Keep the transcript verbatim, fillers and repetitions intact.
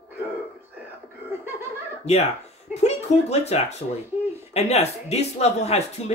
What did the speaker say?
Curves, they have curves. Yeah, pretty cool glitch actually. And yes, this level has two